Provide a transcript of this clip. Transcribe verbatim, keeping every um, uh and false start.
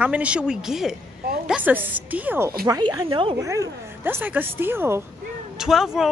How many should we get? That's a steal, right? I know, right? That's like a steal. twelve roll.